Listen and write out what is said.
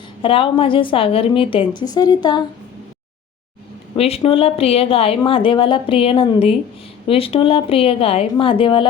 राव माझे सागर, मी त्यांची सरिता. विष्णूला प्रिय गाय, महादेवाला प्रिय नंदी. विष्णूला प्रिय गाय, महादेवाला.